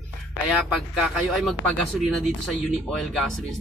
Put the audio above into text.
Kaya pagka kayo ay magpagasolina dito sa Unioil Gasoline